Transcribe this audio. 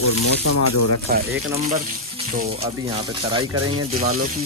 और मौसम आज हो रखा है एक नंबर। तो अभी यहाँ पे तराई करेंगे दीवारों की।